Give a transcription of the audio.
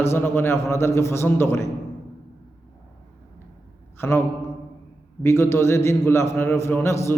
জনগণে আপনাদেরকে পছন্দ করে। কারণ বিগত যে দিনগুলো আপনার উপরে অনেক।